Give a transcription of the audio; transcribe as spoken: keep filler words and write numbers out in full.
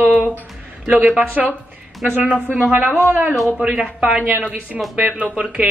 Lo que pasó. Nosotros nos fuimos a la boda, luego por ir a España no quisimos verlo porque